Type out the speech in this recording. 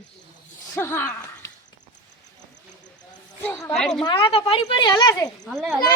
બાપુ, માળા તો પડી પડી હલે છે. હલે હલે.